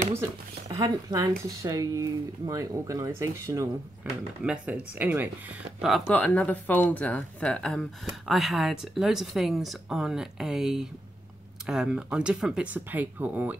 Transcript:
I hadn't planned to show you my organisational methods anyway, but I've got another folder that I had loads of things on different bits of paper or